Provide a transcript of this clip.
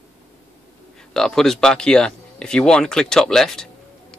That'll put us back here. If you want, click top left.